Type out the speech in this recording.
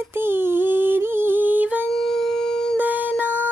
तेरी वंदना।